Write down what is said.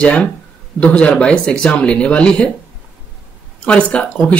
Jam 2022 exam लेने वाली है और इसका।